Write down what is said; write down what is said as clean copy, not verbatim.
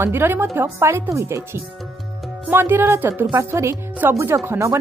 ମନ୍ଦିରରେ ମଧ୍ୟ ପାଳିତ ହୋଇଯାଇଛି। ମନ୍ଦିରର ଚତୁଃପାର୍ଶ୍ୱରେ ସବୁଜ ଘନବନ।